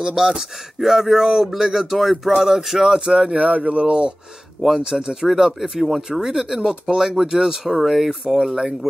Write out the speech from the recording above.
The box, you have your obligatory product shots, and you have your little one sentence read up if you want to read it in multiple languages. Hooray for language.